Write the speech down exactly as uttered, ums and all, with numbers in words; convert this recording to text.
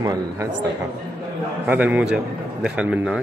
مال هاي. هذا الموجب دخل من هناك.